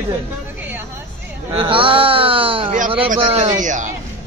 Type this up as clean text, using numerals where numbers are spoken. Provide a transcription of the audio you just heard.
हाँ, अभी आपको पता चल गया।